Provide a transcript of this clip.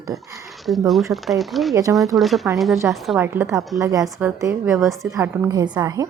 तुम्ही बघू शकता इथे याच्यामध्ये थोडंसं पाणी जर जास्त वाटलं तर आपल्याला गॅसवर ते व्यवस्थित हटून घ्यायचं आहे.